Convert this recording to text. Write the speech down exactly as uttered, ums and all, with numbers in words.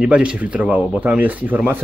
Nie będzie się filtrowało, bo tam jest informacja,